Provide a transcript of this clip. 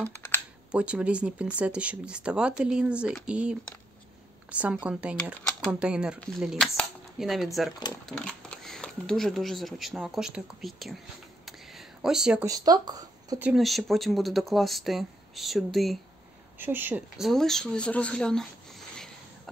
Потім різні пінцети, щоб діставати лінзи, і сам контейнер для лінз. І навіть дзеркало. Тому дуже-дуже зручно, а коштує копійки. Ось якось так. Потрібно ще потім буде докласти сюди. Що ще залишилось, зараз гляну.